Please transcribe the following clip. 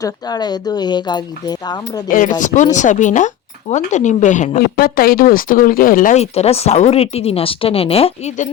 ಹಿತ್ತಾಳೆದು ಹೇಗಾಗಿದೆ, ತಾಮ್ರದ. 2 ಸ್ಪೂನ್ ಸಬೀನ, ಒಂದು ನಿಂಬೆಹಣ್ಣು. 25 ವಸ್ತುಗಳಿಗೆ ಎಲ್ಲ ಈ ತರ ಸವರಿಟ್ಟಿದ್ದೀನಿ ಅಷ್ಟೇನೆ. ಇದನ್ನ.